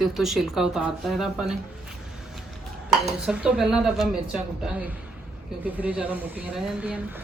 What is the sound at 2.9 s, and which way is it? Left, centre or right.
Speech, centre.